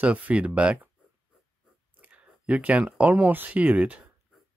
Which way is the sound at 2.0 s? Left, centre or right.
Right.